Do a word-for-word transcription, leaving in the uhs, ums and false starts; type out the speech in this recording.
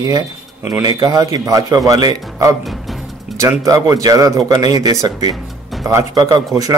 है। उन्होंने कहा कि भाजपा वाले अब जनता को ज्यादा धोखा नहीं दे सकते। भाजपा का घोषणा।